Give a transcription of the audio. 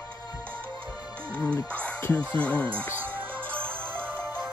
And the Cancer Arcs.